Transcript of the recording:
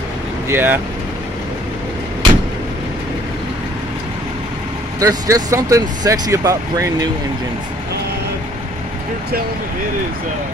Yeah. There's just something sexy about brand new engines. You're telling me it is.